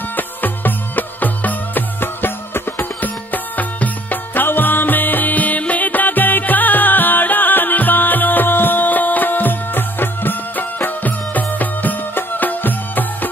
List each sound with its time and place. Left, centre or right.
0.1 s music: left